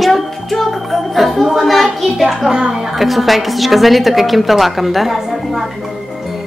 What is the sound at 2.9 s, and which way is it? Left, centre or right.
A woman's voice, centre.